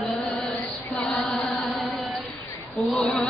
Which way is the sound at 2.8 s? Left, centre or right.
Centre.